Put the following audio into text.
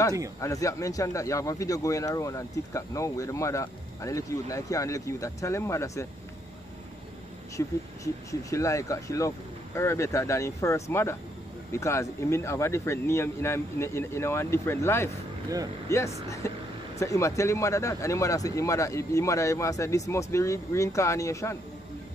And as you mentioned that, you have a video going around on TikTok now where the mother and the little youth, like and the little youth, I tell him mother say she like her, she love her better than his first mother because he mean have a different name in a different life. Yeah. Yes. So he must tell him mother that, and him mother say, him mother even said this must be reincarnation.